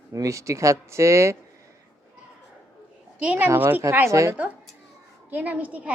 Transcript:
মিষ্টি খাচ্ছে, কে না মিষ্টি খায় বলো তো? কে না মিষ্টি খায়?